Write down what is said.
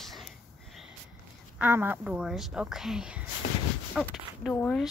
I'm outdoors, okay. Outdoors.